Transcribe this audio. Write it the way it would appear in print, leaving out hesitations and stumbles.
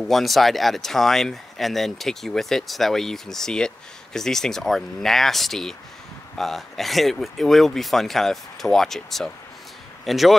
One side at a time and then take you with it so that way you can see it, because these things are nasty. And it will be fun kind of to watch it. So enjoy.